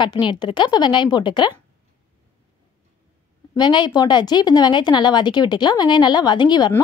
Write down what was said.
Cut பண்ணி எடுத்துருக்கேன். இப்போ வெங்காயம் போட்டுக்கிறேன். வெங்காயம் போட்டாச்சு. இப்போ இந்த வெங்காயத்தை நல்லா வதக்கி விட்டுக்கலாம். வெங்காயம் நல்லா வதங்கி வரணும்.